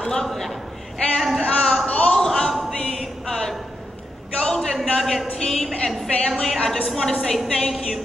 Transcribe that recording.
Love that. And all of the Golden Nugget team and family, I just want to say thank you.